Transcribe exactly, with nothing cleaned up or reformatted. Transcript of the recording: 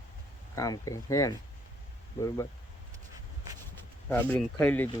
કામ કંઈ છે ને, બરોબર. રાબડીને ખાઈ લીધું.